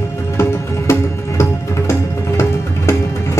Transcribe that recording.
(no speech)